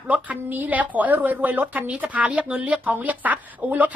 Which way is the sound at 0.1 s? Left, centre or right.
Right.